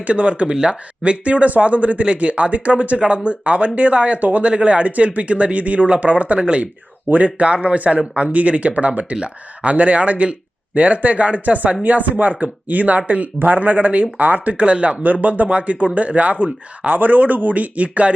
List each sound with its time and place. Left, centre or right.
0.0 s speech: right
4.5 s speech: right
15.0 s speech: right